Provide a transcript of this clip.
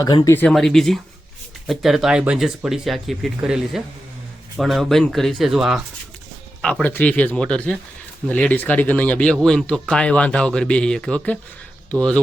ઘંટી છે મારી બીજી. અત્યારે તો આ બંધ જ પડી છે, આખી ફિટ કરેલી છે, પણ બંધ કરી છે. જો આ આપણે three phase motor છે અને લેડીઝ કારીગરને અહીંયા બે હોય ને તો કાંઈ વાંધા વગર બેસી શકે. ઓકે, તો જો.